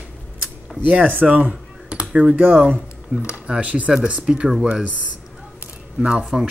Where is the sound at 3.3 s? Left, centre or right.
Right.